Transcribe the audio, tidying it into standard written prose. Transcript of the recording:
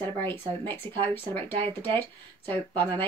Celebrate, so Mexico celebrate Day of the Dead. So by my